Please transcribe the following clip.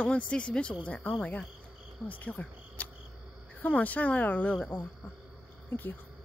One Stacy Mitchell was in. Oh my God. Almost kill her. Come on, shine light on a little bit more. Thank you.